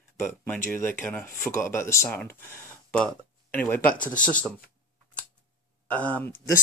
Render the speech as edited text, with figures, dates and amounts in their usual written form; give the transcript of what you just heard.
But mind you, they kind of forgot about the Saturn. But anyway, back to the system. This